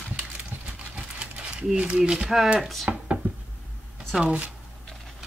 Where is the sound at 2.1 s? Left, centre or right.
Centre.